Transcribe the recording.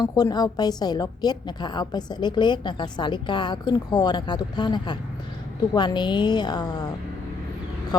างคนเอาไปใส่ล็อกเก็ตนะคะ เอาไปใส่เล็กๆนะคะ สาลิกาเอาขึ้นคอนะคะ ทุกท่านนะคะ ทุกวันนี้ เขา